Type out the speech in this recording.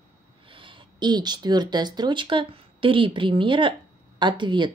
И четвертая строчка. Три примера. Ответ.